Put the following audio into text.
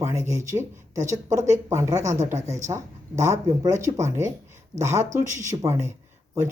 पाने घ्यायची, त्याच्यात परत एक पांढरा कांदा टाकायचा, 10 पिंपळाची पाने, 10 तुळशीची पाने.